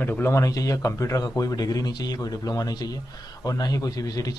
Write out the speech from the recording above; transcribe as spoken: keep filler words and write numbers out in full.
Diploma नहीं चाहिए, computer का कोई भी डिग्री नहीं चाहिए, कोई डिप्लोमा नहीं चाहिए और ना ही कोई C B C T.